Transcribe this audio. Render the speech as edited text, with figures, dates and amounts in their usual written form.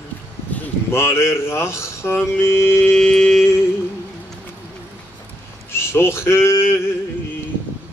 מלא רחמים שוכן.